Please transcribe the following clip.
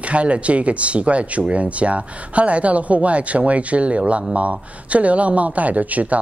开了这个奇怪的主人家，它来到了户外，成为一只流浪猫。这流浪猫大家都知道。